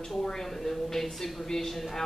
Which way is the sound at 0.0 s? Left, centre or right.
Centre.